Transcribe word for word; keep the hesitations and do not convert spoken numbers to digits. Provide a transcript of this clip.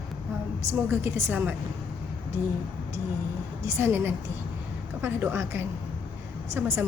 Um, semoga kita selamat di di di sana nanti. Kak Farah doakan sama-sama.